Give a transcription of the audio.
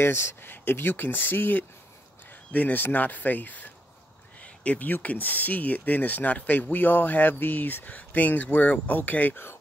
If you can see it, then it's not faith. If you can see it, then it's not faith. We all have these things where, okay,